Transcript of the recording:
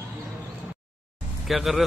क्या कर रहे हो?